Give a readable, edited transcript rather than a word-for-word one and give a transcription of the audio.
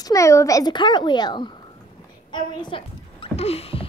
Move is a cartwheel. And we start.